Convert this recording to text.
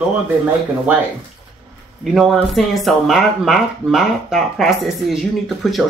Lord been making a way. You know what I'm saying? So my thought process is you need to put your